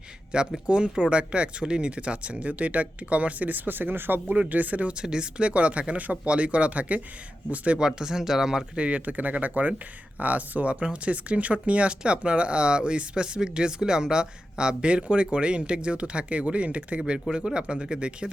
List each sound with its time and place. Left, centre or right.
0.3 s speech: right
4.3 s speech: right
4.9 s speech: right
7.8 s speech: centre
8.7 s speech: right
9.0 s speech: right
17.3 s speech: right